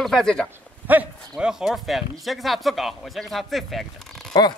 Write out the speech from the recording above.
翻在这。嘿，我要好好翻了，你先给他做个，我先给他再翻个这。哦。